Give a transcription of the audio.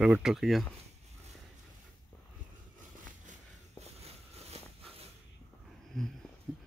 விட்டுருக்கையா.